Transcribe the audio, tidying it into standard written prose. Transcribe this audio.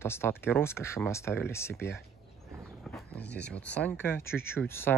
Остатки роскоши мы оставили себе. Здесь вот Санька чуть-чуть.